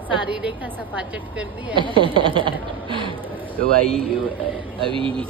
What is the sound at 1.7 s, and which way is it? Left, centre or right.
A man's voice, centre.